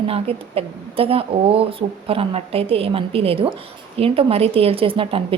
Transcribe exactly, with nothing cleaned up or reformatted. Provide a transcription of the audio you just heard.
నాకైతే పెద్దగా ఓ సూపర్ అన్నట్టయితే ఏమనిపించలేదు, ఏంటో మరీ తేల్చేసినట్టు అనిపించింది.